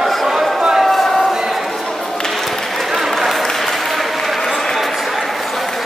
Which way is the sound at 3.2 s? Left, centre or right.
Centre.